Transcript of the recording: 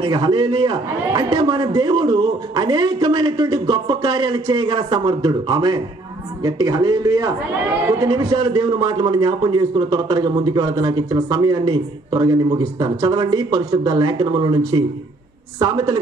హల్లెలూయా. అంటే మన దేవుడు అనేకమైనటువంటి గొప్ప కార్యాలు చేయగల సమర్థుడు. ఆమేన్. గట్టిగా హల్లెలూయా. కొద్ది నిమిషాలు దేవుని మాటలు మనం జ్ఞాపం చేసుకున్న త్వరగా ముందుకు వెళుతూ నాకు ఇచ్చిన సమయాన్ని త్వరగా ముగిస్తాను. చదవండి పరిశుద్ధ లేఖనముల నుంచి సామెతల.